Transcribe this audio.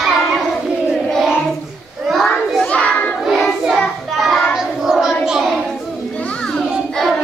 Fijn dat u er bent, want er staan nog mensen buiten voor de tent.